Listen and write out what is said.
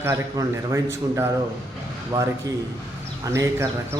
కార్యక్రమం నిర్వహించుకుంటారో వారికి అనేక రకం.